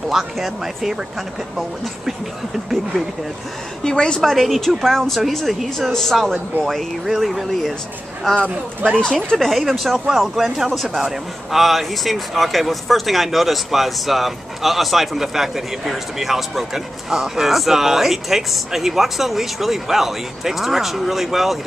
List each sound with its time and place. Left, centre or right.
0.1 s speech: centre
3.8 s speech: centre
4.2 s a man's voice: centre
8.3 s speech: centre
9.5 s a man's voice: centre